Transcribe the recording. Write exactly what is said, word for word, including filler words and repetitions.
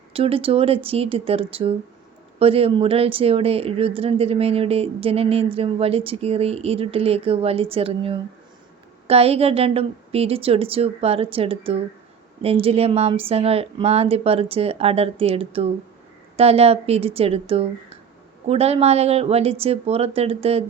ചുടുചോര ചീറ്റിത്തെറിച്ചു. ഒരു മുരൾച്ചയോടെ രുദ്രൻ തിരുമേനിയുടെ ജനനേന്ദ്രിയം വലിച്ചുകീറി ഇരുട്ടിലേക്ക് വലിച്ചെറിഞ്ഞു. കൈകൾ രണ്ടും പിരിച്ചൊടിച്ചു പറിച്ചെടുത്തു. നെഞ്ചിലെ മാംസങ്ങൾ മാന്തിപ്പറിച്ച് അടർത്തിയെടുത്തു. തല പിരിച്ചെടുത്തു. കുടൽമാലകൾ വലിച്ച് പുറത്തെടുത്ത്.